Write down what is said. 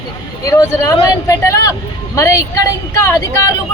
ఈరోజు రామాయంపేటలో మరి ఇక్కడ ఇంకా అధికారులు.